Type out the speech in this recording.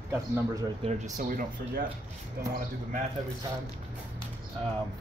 Got the numbers right there just so we don't forget. Don't want to do the math every time.